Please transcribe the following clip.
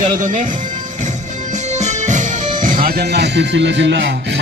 జరుగుతుంది. రాజన్న సిరిసిల్ల జిల్లా.